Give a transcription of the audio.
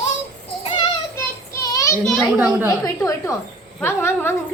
Cake வெட்டுவோம் வெட்டுவோம். வாங்க வாங்க வாங்க.